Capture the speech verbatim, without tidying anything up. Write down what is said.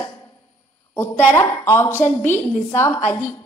ഉത്തരം option B Nizam Ali.